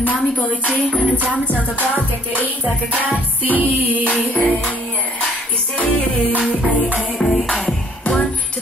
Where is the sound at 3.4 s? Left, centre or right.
Right.